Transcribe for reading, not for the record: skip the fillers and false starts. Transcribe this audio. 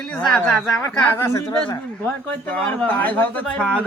যা যা যা, আমার কাজ আছে, তোরা তুমি বেশ যা। ঘর করতে পারবা, তাই ভাবতো। করতে পারবো না।